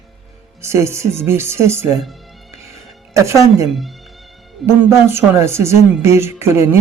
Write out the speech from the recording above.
Sessiz bir sesle, "Efendim, bundan sonra sizin bir köleniz